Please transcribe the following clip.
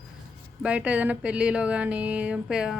బయట ఏదైనా పెళ్ళిలో కానీ.